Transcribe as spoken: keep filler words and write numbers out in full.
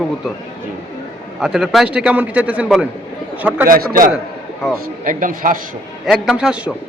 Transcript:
কবুতর। জি। আচ্ছা, এটার প্রাইসটা কেমন কি চাইতেছেন বলেন, শর্টকাট শর্টকাট বলে দেন। হ্যাঁ। একদম সাতশো। একদম সাতশো।